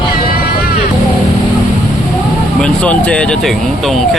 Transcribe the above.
เหมือนโซนเจจะถึงตรงแค่